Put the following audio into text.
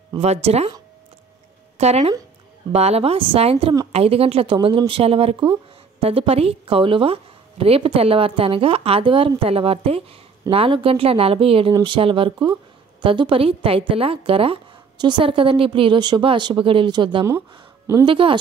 వజ్ర కరణం బాలవ సాయంత్రం 5:09 వరకు, తదుపరి కౌలువ రేపు తెల్లవారితే అనగా ఆదివారం తెల్లవారితే 4:47 వరకు, తదుపరి తైతల గర. చూశారు కదండి. ఇప్పుడు ఈరోజు శుభ అశుభ గడియలు చూద్దాము. ముందుగా.